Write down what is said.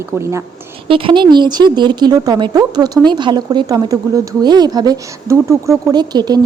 করি না। এখানে নিয়েছি 1.5 কিলো টমেটো। প্রথমেই ভালো করে টমেটোগুলো ধুয়ে এভাবে দু টুকরো করে কেটে।